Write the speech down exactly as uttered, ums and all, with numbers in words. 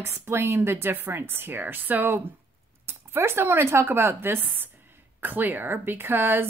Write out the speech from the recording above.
Explain the difference here. So first I want to talk about this clear because